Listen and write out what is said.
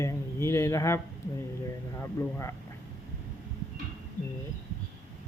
งอย่างนี้เลยนะครับ นี่เลยนะครับโลหะ นี่